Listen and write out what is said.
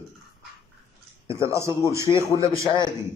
أنت الأصل تقول شيخ ولا مش عادي.